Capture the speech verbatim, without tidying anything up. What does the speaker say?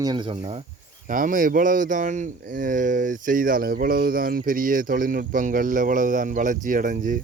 சொன்னால், நாம் எவ்வளவு தான் செய்தாலும், எவ்வளவு தான் பெரிய தொழில்நுட்பங்கள், எவ்வளவு தான் வளர்ச்சி அடைஞ்சு.